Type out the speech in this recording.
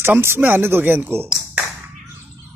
Stumps में आने दो गेंद को।